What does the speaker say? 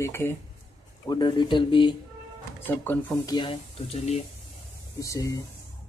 देखे, order detail भी सब कंफर्म किया है। तो चलिए इसे।